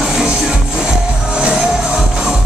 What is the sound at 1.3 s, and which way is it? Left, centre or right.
Music, right.